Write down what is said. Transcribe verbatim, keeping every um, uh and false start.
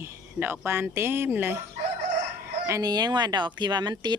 ดอกบานเต็มเลย อันนี้ยังว่าดอกที่ว่ามันติด